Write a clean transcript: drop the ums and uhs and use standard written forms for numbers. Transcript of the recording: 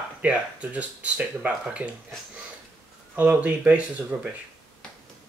Yeah, to just stick the backpack in. Yeah. Although the bases are rubbish.